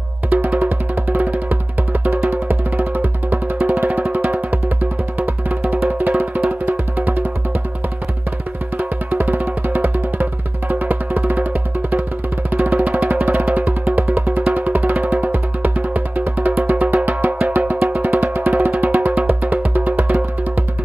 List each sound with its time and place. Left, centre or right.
0.5 s music: right
9.1 s music: right
12.4 s music: right